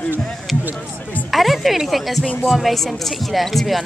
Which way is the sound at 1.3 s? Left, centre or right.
Centre.